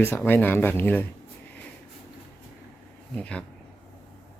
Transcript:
สระว่ายน้ำแบบนี้เลย นี่ครับ